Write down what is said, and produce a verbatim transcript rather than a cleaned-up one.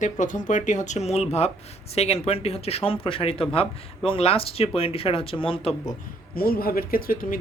প্রথম পয়েন্টটি হচ্ছে মূল ভাব, সেকেন্ড পয়েন্টটি হচ্ছে সম্প্রসারিত ভাব এবং লাস্ট যে পয়েন্টটি সেটা হচ্ছে মন্তব্য। মূল ভাবের ক্ষেত্রে তুমি।